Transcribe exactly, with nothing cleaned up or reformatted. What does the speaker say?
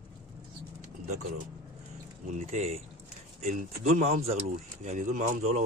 الذكر اهو والنتايه اهي. ال- دول معاهم زغلول، يعني دول معاهم زغلول.